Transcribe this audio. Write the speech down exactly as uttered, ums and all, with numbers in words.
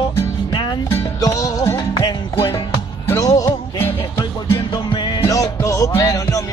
Nando, encuentro que me estoy volviendo loco, pero no me